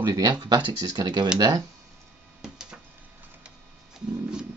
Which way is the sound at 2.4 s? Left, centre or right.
Centre.